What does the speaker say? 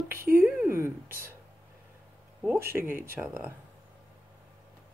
Cute. Washing each other.